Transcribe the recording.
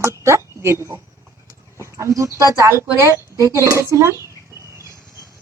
দুধটা দিয়ে দেবো। আমি দুধটা জাল করে ঢেকে রেখেছিলাম।